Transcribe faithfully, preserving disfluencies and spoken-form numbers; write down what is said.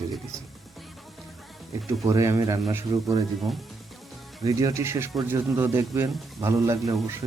রেখেছি। একটু পরে আমি রান্না শুরু করে দিব। ভিডিওটি শেষ পর্যন্ত দেখবেন, ভালো লাগলে অবশ্যই।